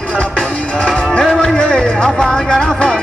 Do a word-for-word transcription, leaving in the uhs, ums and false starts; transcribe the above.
Ewa ye hafangara.